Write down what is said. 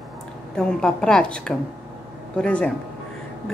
Então, vamos para a prática? Por exemplo,